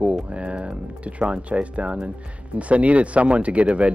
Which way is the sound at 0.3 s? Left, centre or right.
Right.